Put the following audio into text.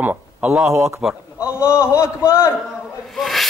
الله أكبر. الله أكبر.